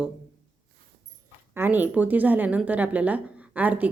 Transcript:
आणि पोथी झाल्यानंतर आपल्याला आरती.